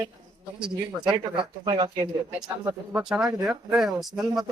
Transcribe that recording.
ತಗೊಂಡಿದ್ವಿ ಮಸಾಲೆ ಪುರಿ. ತುಂಬಾ ಚೆನ್ನಾಗಿದೆ. ಅಂದ್ರೆ ಸ್ಮೆಲ್ ಮಾತ್ರ.